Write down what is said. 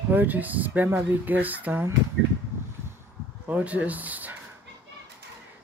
Heute ist es wärmer wie gestern. Heute ist.